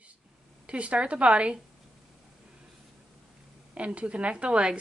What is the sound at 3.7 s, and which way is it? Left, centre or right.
Speech, right.